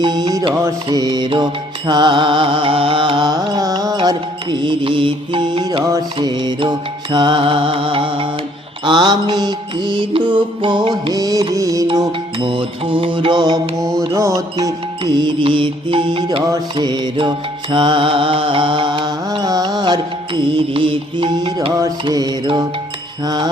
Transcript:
রসের সার, পীরিতি রসের সার। আমি কি রূপ হেরিনু মধুর মূরতি, পীরিতি রসের সার, পীরিতি রসের সার।